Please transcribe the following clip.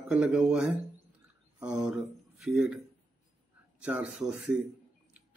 का लगा हुआ है और फिएट 480।